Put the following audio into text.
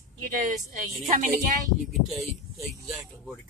You do. You come in the gate. You can tell exactly where to